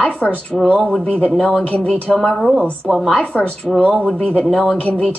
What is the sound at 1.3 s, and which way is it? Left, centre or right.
Speech, centre.